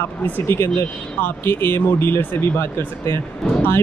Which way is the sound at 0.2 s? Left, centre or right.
Left.